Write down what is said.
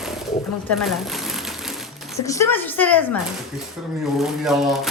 Muhtemelen. Sıkıştırma cipsleri ezme. Sıkıştırmıyorum ya.